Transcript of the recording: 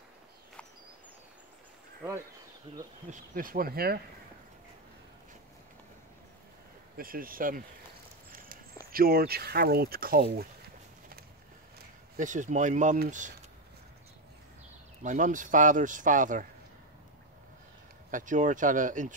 Right, this one here. This is George Harold Cole. This is my mum's father's father. That George had an